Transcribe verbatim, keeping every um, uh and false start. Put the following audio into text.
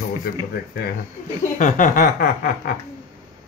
वो देखते हैं।